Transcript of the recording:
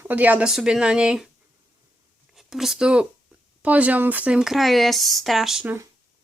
Odjadę sobie na niej. Po prostu poziom w tym kraju jest straszny.